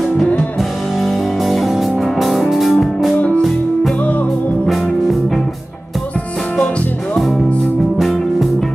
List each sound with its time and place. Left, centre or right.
1.0 s music: centre
8.0 s music: centre